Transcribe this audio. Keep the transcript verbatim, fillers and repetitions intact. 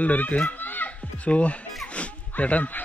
இருக்குது. ஸோ இடம்.